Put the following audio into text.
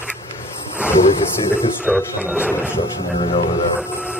But we can see the construction. There's the construction area over there.